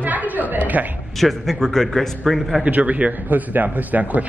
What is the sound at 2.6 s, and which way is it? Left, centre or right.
A man's voice, right.